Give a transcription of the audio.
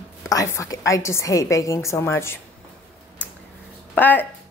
I just hate baking so much. But